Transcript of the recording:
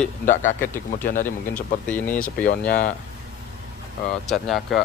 Tidak kaget di kemudian hari mungkin seperti ini spionnya, catnya agak.